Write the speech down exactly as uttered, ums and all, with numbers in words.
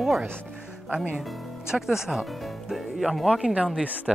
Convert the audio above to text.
Forest. I mean, check this out. I'm walking down these steps.